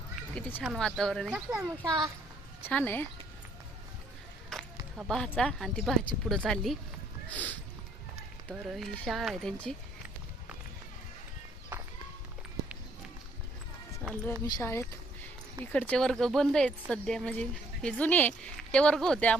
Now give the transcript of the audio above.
किती छान वातावरण आहे. छान आहे. हा भाचा आणि ती भाची पुढं चालली. तर ही शाळा आहे त्यांची. चालू आहे मी शाळेत. इकडचे वर्ग बंद आहेत सध्या, म्हणजे हे जुने हे वर्ग होते.